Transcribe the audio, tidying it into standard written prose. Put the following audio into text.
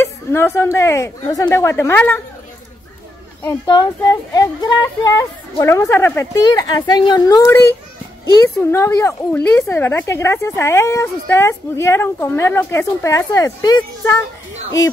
No son de Guatemala. Entonces es gracias, volvemos a repetir, a señor Nuri y su novio Ulises, de verdad que gracias a ellos ustedes pudieron comer lo que es un pedazo de pizza y